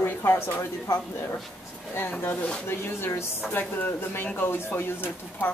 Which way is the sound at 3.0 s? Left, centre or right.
Left.